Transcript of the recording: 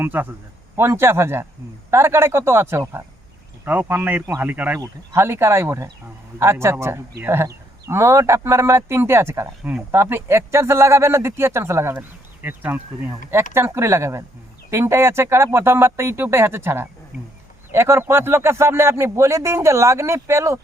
50,000। 50,000। তার কাড়ে কত আছে অফার? ওটাও ফান না, এরকম হালি কাড়াই বটে। হালি কাড়াই বটে। হ্যাঁ, ওই গাড়ি ভাড়া বাবদ দেয়া হবে। মোট আপনার মেলায় তিনটে আছে কাড়া। তো আপনি এক চান্স লাগাবেন না দ্বিতীয় চান্স লাগাবেন? এক চান্স করে হবে। এক চান্স করে লাগাবেন। তিনটাই আছে কাড়া, প্রথমবার তো ইউটিউবটাই আছে ছাড়া। এখন 5 লোকের সামনে আপনি বলে দিন যে লাগনি পেলু।